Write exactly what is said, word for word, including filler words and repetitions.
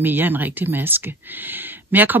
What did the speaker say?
Mere en rigtig maske. Men jeg kommer.